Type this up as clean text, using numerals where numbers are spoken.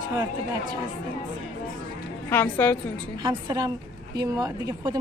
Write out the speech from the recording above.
چهار تا بچه هستن. همسرتون چی؟ همسرم بیمار دیگه خود.